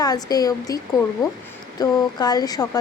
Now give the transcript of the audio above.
আজকে এই অবধি করব। তো কাল সকাল।